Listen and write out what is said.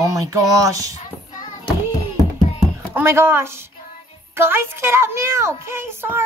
Oh my gosh. Oh my gosh. Guys, get up now. Okay, sorry.